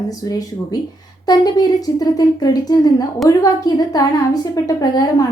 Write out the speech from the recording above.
സുരേഷ് ഗോപി തന്റെ പേര് ചിത്രത്തിൽ ക്രെഡിറ്റിൽ നിന്ന് ഒഴിവാക്കിയത് താൻ ആവശ്യപ്പെട്ട പ്രകാരമാണ്.